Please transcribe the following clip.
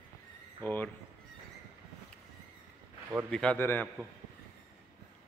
और दिखा दे रहे हैं आपको।